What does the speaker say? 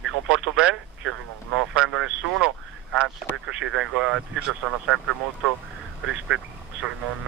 Mi comporto bene, che non offendo nessuno, anzi questo ci tengo a dirlo, sono sempre molto rispettoso, non